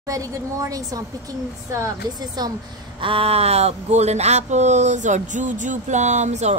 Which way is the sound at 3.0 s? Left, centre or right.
Right.